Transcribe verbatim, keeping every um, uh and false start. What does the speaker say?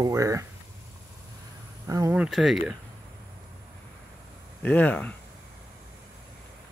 Where? I don't want to tell you. Yeah.